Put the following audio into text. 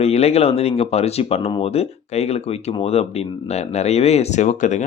இலைகளை வந்து நீங்கள் பறித்து பண்ணும்போது கைகளுக்கு வைக்கும் போது அப்படின்னு நிறையவே சிவக்குதுங்க.